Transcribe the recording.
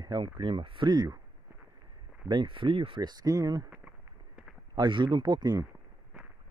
É um clima frio, bem frio, fresquinho, né? Ajuda um pouquinho.